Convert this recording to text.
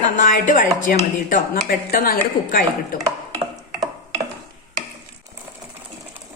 നന്നായിട്ട് വഴറ്റിയാൽ മതി കേട്ടോ. എന്നാൽ പെട്ടെന്ന് അങ്ങോട്ട് കുക്കായി കിട്ടും.